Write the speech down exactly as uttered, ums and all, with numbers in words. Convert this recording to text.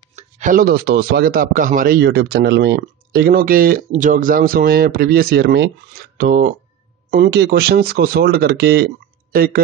Hello दोस्तों, स्वागत है आपका हमारे यूट्यूब चैनल में। इग्नू के जो एग्ज़ाम्स हुए हैं प्रीवियस ईयर में, तो उनके क्वेश्चंस को सोल्व करके एक।